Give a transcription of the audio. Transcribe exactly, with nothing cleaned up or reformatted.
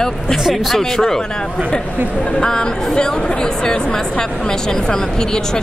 Nope. Seems so true. I made That one up. Um, film producers must have permission from a pediatrician.